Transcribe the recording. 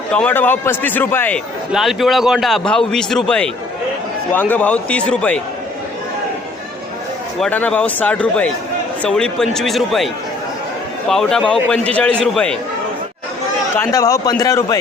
Tomato भाव 35 रुपये. लाल पिवळा गोंडा भाव 20 रुपये. वांग भाव 30 रुपये. वाटाणा भाव 60 रुपये. चवळी 25 रुपये. पावटा भाव 45 रुपये. कांदा भाव 15 रुपये.